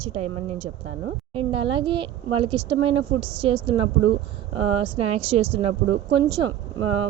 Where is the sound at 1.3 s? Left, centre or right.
Centre.